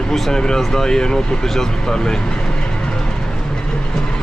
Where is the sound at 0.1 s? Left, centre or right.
Centre.